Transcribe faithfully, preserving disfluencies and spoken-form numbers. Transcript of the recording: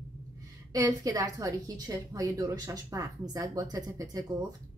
الف که در تاریکی چشمهای درشتش برق می‌زد با تته پته گفت.